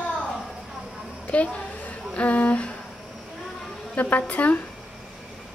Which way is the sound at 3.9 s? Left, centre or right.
Left.